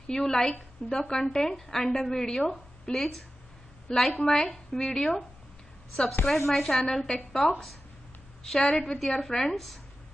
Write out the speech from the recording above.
You like the content and the video, please like my video, subscribe my channel Tech Talks, share it with your friends.